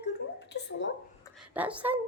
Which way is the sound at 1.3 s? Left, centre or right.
Centre.